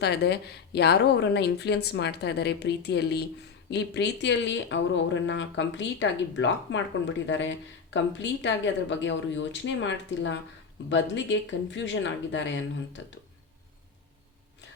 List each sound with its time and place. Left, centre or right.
0.0 s a woman's voice: left